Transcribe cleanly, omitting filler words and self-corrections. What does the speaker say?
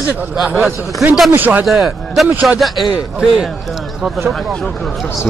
فين دم الشهداء؟ دم الشهداء إيه؟ فين؟ اتفضل يا حاج. شكرا شكرا.